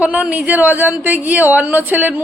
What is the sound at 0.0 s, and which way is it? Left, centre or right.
A woman's voice, right.